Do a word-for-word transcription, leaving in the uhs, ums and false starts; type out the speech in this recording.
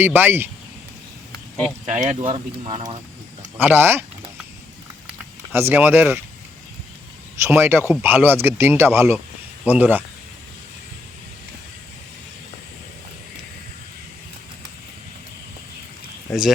By. Eh, saya dua orang pergi mana-mana. Ada, হ্যাঁ? আজকে আমাদের সময়টা খুব ভালো, আজকের দিনটা ভালো বন্ধুরা। এই যে।